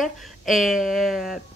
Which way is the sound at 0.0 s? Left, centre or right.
Centre.